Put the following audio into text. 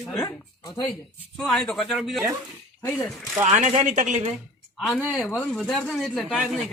હે? હવે થઈ જાય. શું આની તો કચરો બીજો હે? થઈ જાય. તો આને શેની તકલીફ છે? આને વજન વધારે છે ને એટલે ટાયર નહીં.